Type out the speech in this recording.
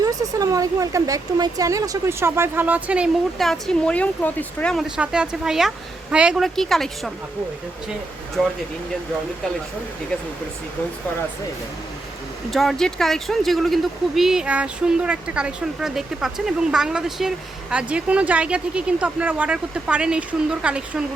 আসসালামু আলাইকুম, welcome back to my channel. আশা করি সবাই ভালো আছেন। এই মুহূর্তে আছি মরিয়ম ক্লথ স্টোরে। আমাদের সাথে আছে ভাইয়া। ভাইয়া, এগুলো কি কালেকশন? আপু, এটা হচ্ছে georgette, Indian georgette collection, ঠিক আছে? উপরে সিকোয়েন্স করা আছে, এই দেখেন। জর্জেট কালেকশন, যেগুলো কিন্তু খুবই সুন্দর একটা কালেকশন আপনারা দেখতে পাচ্ছেন এবং বাংলাদেশের যে কোনো জায়গা থেকে কিন্তু আপনারা অর্ডার করতে পারেন এই সুন্দর কালেকশনগুলো।